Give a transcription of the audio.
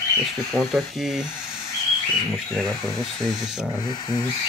Este ponto aqui, eu mostrei agora para vocês essa asa aqui.